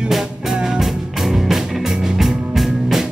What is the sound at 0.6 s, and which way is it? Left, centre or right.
Music, centre.